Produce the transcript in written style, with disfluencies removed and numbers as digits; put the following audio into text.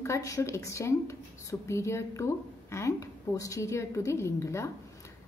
Cut should extend superior to and posterior to the lingula.